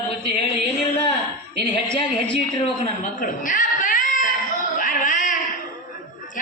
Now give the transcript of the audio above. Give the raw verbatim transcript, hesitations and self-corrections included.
ಬುದ್ಧಿ ಹೇಳಿ ಏನಿಲ್ಲ, ನೀನು ಹೆಚ್ಚಾಗಿ ಹೆಜ್ಜೆ ಇಟ್ಟಿರ್ಬೇಕು ನನ್ನ ಮಕ್ಕಳು. ಯಪ್ಪ. ಬಾರ್ ಬಾ.